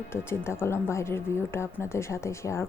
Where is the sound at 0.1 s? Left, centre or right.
Left.